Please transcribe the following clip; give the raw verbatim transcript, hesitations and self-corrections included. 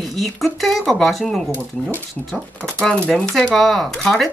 이 끝에가 맛있는 거거든요, 진짜? 약간 냄새가 가래.